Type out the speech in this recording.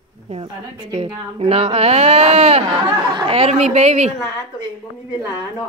Yeah, ປານນັ້ນກໍຍັງງາມ ເນາະ Atomy baby. ເວລາຕົວເອງບໍ່ມີເວລາເນາະ.